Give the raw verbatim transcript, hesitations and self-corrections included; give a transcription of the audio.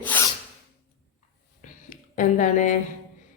എന്താണ്?